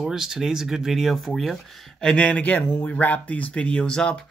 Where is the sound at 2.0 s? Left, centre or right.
Centre.